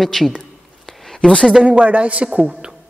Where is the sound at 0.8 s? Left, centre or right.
Centre.